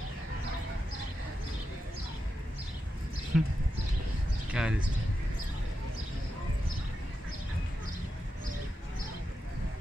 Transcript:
Geiles Ding.